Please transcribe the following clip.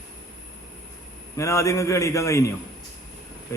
ഇങ്ങനെ ആദ്യം നിങ്ങൾക്ക് എണീക്കാൻ കഴിഞ്ഞോ?